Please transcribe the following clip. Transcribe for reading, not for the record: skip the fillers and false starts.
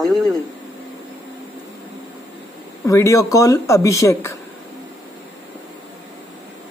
Video call Abhishek.